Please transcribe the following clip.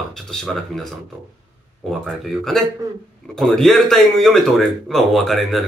ちょっとしばらく皆さんとお別れというかね、このリアルタイム嫁と俺はお別れになる。